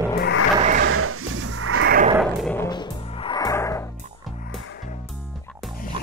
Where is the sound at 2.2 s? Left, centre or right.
Centre.